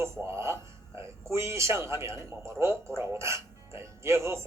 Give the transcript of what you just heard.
华归向 하면 뭐뭐로 돌아오다. 그러니까 耶和.